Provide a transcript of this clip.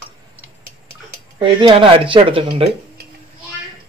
അപ്പോൾ ഇത് ഞാൻ അരിച്ചെടുത്തിട്ടുണ്ട്.